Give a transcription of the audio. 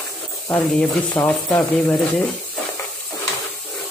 பாருங்கள் எப்படி சாஃப்டாக அப்படியே வருது.